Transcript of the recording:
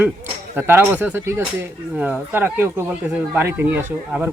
তা তারা বসে আছে, ঠিক আছে। তারা কেউ কেউ বলতেছে বাড়িতে নিয়ে আসো, আবার।